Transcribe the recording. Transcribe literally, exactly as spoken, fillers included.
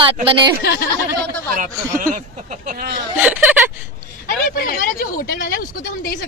बात बने। अरे पर हमारा जो होटल वाला है उसको तो हम दे सकते।